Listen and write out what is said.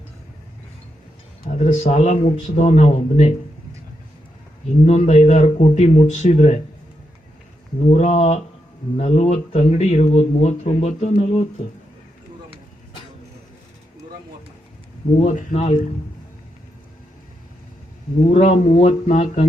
ಆದರೆ ಸಾಲ ಮುಟ್ಸಿದವ ನಾವು ಒಬ್ಬನೇ. ಇನ್ನೊಂದು 5-6 ಕೋಟಿ ಮುಟ್ಸಿದ್ರೆ 140 ಅಂಗಡಿ ಇರ್ಬೋದು. 39, 40, 34, 134.